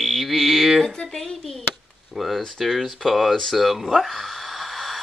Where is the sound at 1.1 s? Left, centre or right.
Centre.